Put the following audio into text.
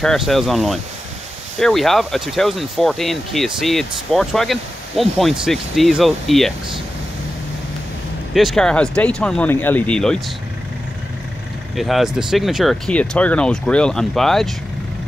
Car Sales Online. Here we have a 2014 Kia Ceed Sportswagon 1.6 diesel EX. This car has daytime running LED lights. It has the signature Kia Tiger Nose grille and badge.